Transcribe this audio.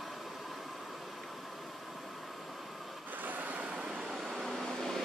(no speech)